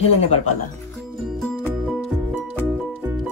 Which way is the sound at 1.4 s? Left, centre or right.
Centre.